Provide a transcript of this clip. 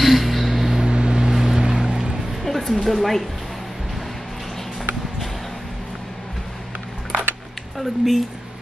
I got some good light. I look beat.